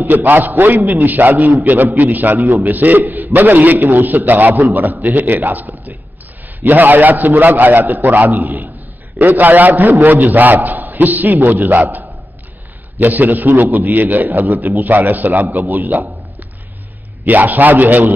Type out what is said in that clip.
के पास कोई भी निशानी उनके रब की निशानियों में से, मगर ये कि वो उससे तगाफुल बरतते हैं, एराज करते हैं। यह आयात से मुराद आयात कुरानी है। एक आयात है मोजिज़ात, हिस्सी मोजिज़ात, जैसे रसूलों को दिए गए हज़रत मूसा अलैहिस्सलाम का मोजिज़ा कि आसा जो है वो।